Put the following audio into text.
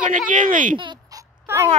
Gonna give me? Oh,